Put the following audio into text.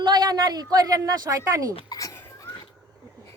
লয়া নারী কইরেন না শয়তানি।